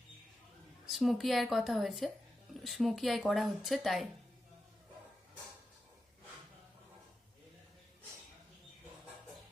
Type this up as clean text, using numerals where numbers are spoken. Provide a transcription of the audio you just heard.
Smoky আয়ের কথা হয়েছে, স্মোকি I করা হচ্ছে তাই।